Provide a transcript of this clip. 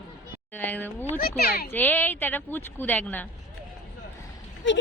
একদম পুচকু আছে, এই তো একটা পুচকু দেখ না।